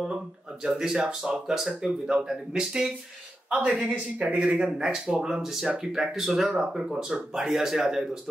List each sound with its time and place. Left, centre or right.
0.0 s a sound: centre
1.0 s speech: right
1.5 s speech: centre; by 4.4 s right
4.4 s speech: centre